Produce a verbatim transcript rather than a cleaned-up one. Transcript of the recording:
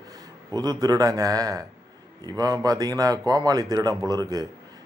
புது திருடங்க இவன் பார்த்தீங்கன்னா கோமாளி திருடன் போல இருக்குது.